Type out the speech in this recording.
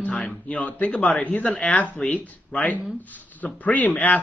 Time. You know, think about it. He's an athlete, right? Supreme athlete.